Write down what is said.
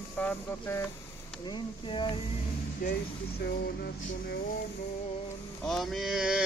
Πάντοτε, νυν και αεί και εις τους αιώνας των αιώνων. Αμήν.